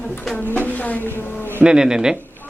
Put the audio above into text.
받지 않는다에서 네네네네.